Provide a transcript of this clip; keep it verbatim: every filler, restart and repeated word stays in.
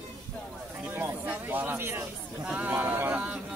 Diploma. Hvala. Hvala, hvala.